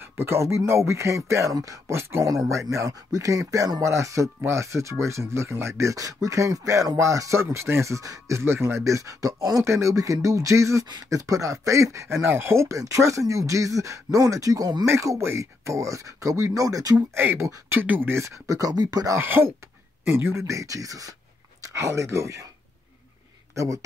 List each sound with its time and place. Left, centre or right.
0.0 s speech: right
8.4 s speech: right
14.9 s speech: right
17.1 s speech: right
19.1 s speech: right
20.4 s speech: right
23.5 s speech: right